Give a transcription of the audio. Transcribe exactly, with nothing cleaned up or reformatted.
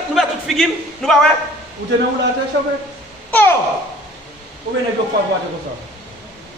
Nou wè tout figi m? Nou pa wè? Ou te nan woule atè, chofè? Oh! Ou bien nèg yo frape atè konsa?